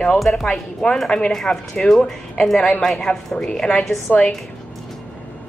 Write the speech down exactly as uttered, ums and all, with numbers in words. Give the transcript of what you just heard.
Know that if I eat one, I'm gonna have two, and then I might have three. And I just like,